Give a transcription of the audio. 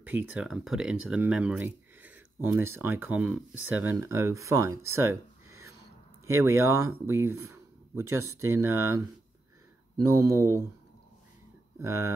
Repeater and put it into the memory on this ICOM 705. So here we are, we're just in a normal